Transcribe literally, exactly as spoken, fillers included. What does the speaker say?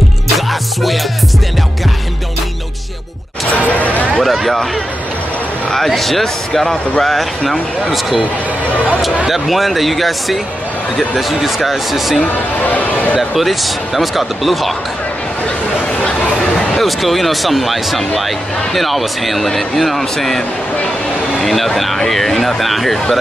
I swear, stand out, got him, don't need no chair. What up, y'all? I just got off the ride. No, it was cool. That one that you guys see, that you guys just seen, that footage, that was called the Blue Hawk. It was cool, you know, something light, something light. You know, I was handling it, you know what I'm saying? Ain't nothing out here, ain't nothing out here. But